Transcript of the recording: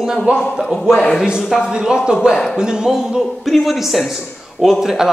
Una lotta o guerra, il risultato di lotta o guerra, quindi un mondo privo di senso, oltre alla